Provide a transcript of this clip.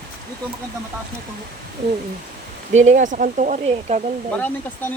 Dito maganda, mataas na ito. Mm. Dini nga sa kantong ari, eh, kaganda eh. Maraming kastanya.